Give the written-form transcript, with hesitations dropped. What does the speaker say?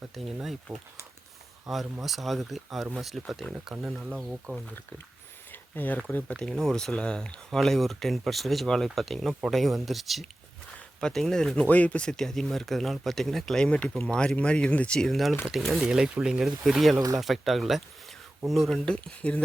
பார்த்திங்கன்னா இப்போது 6 மாதம் ஆகுது. 6 மாதத்துலேயே பார்த்திங்கன்னா கன்று நல்லா ஊக்கம் வந்திருக்கு. ஏறக்குறைய பார்த்திங்கன்னா ஒரு சில வாழை ஒரு 10% வாழை பார்த்திங்கன்னா புடையும் வந்துருச்சு. பார்த்திங்கன்னா இதில் நோய் எதிர்ப்பு சக்தி அதிகமாக இருக்கிறதுனால பார்த்திங்கன்னா கிளைமேட் இப்போ மாறி மாறி இருந்துச்சு. இருந்தாலும் பார்த்திங்கன்னா இந்த இலை புள்ளிங்கிறது பெரிய அளவில் அஃபெக்ட் ஆகலை. 1 2 இருந்தால்.